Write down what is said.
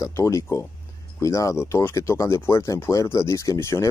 Católico. Cuidado, todos los que tocan de puerta en puerta, dicen que misioneros.